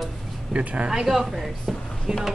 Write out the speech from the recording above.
Your turn. I go first. You know.